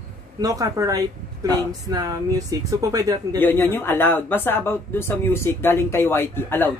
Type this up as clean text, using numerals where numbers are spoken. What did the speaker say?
No copyright claims na music. So, pwede natin gamitin. Yun yung allowed. Basta about dun sa music, galing kay YT, allowed.